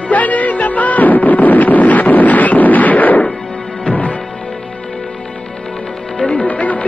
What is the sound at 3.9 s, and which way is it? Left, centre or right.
Music, left.